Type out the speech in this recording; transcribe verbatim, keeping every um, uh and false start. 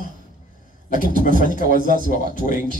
Lakini tumefanyika wazazi wa watu wengi.